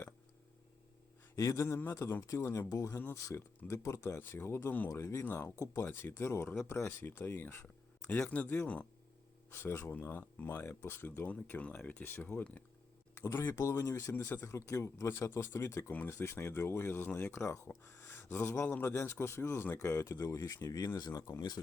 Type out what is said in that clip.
І єдиним методом втілення був геноцид, депортації, голодомори, війна, окупації, терор, репресії та інше. Як не дивно, все ж вона має послідовників навіть і сьогодні. У другій половині 80-х років ХХ століття комуністична ідеологія зазнає краху. З розвалом Радянського Союзу зникають ідеологічні війни з інакомислячими.